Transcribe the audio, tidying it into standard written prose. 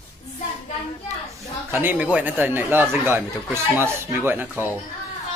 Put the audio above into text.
Khatni meic guayna tei neihla zaenggaymei tuang Christmas meic guayna khou.